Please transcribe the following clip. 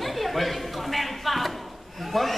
Bueno. Comer pavo. Un cuarto.